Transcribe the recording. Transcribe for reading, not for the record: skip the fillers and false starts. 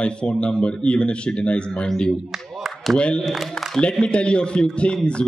My phone number, even if she denies, mind you. Well, let me tell you a few things.